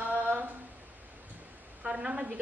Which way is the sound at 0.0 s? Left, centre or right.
Right.